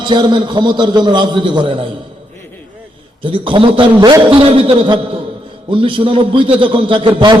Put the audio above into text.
Chairman ক্ষমতার জন্য রাজনীতি করে নাই। যদি ক্ষমতার লোভ দিনের ভিতরে থাকতো, 1989-তে যখন জাকের পাওয়ার।